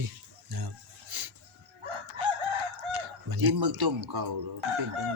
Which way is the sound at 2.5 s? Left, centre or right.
Right.